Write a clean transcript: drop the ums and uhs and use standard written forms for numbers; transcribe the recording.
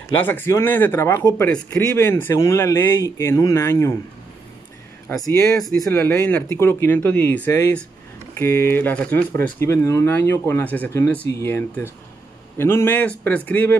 Las acciones de trabajo prescriben según la ley en un año. Así es, dice la ley en el artículo 516 que las acciones prescriben en un año con las excepciones siguientes. En un mes prescribe.